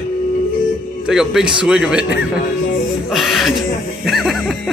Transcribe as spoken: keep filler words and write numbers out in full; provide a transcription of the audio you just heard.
Take a big swig of it.